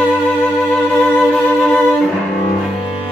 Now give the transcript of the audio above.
(no speech)